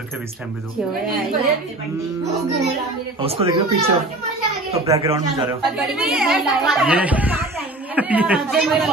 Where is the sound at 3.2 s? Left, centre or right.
Centre.